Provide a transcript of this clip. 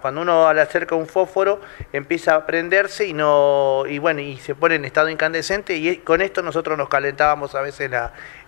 Cuando uno le acerca un fósforo, empieza a prenderse y no, y bueno, y se pone en estado incandescente, y con esto nosotros nos calentábamos a veces.